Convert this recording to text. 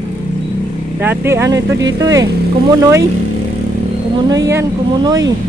Dati ano ito dito eh, Kumunoy. Kumunoy yan, Kumunoy.